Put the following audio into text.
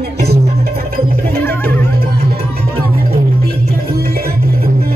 इश्काचा गुलकंद.